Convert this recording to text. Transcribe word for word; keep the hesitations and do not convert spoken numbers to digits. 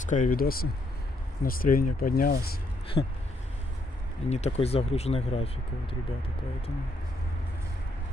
Видосы. Настроение поднялось. И не такой загруженный график, вот, ребята, поэтому.